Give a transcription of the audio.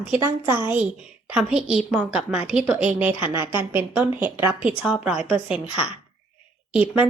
ที่ตั้งใจ ทำให้อีฟมองกลับมาที่ตัวเองในฐานะการเป็นต้นเหตุรับผิดชอบ100%ค่ะ อีฟมั่น